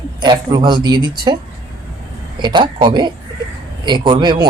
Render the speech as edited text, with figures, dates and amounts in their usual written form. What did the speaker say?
Approval দিয়ে দিচ্ছে, এটা কবে এ করবে এবং।